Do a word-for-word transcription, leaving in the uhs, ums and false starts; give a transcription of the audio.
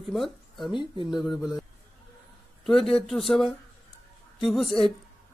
কিমান আমি নিৰ্ণয় কৰিব লাগে। টুৱেণ্টি এইটটো চাবা, ত্ৰিভুজ এ।